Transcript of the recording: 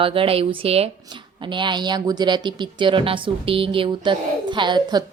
પાવાગઢ આવ્યું છે અને અહીંયા ગુજરાતી પિક્ચરોના શૂટિંગ એવું તો.